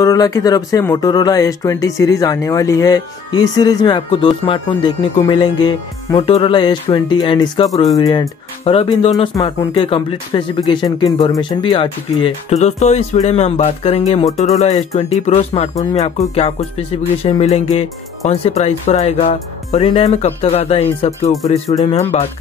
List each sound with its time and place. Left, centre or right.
0.0 s speech: centre
15.7 s speech: centre
16.3 s speech: left
21.5 s speech: centre